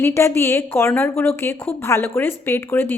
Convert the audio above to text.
এটা দিয়ে কর্নারগুলোকে খুব ভালো করে স্প্রেড করে দিচ্ছি।